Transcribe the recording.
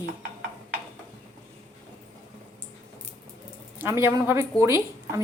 আমি যেমনভাবে করি, আমি।